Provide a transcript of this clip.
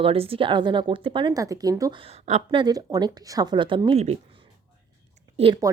গণেশজিকে আরাধনা করতে পারেন, তাতে কিন্তু আপনাদের অনেকটাই সফলতা মিলবে। এরপরে।